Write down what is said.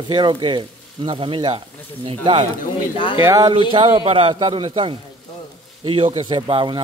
Prefiero que una familia necesitada, que ha luchado para estar donde están. Y yo que sepa, una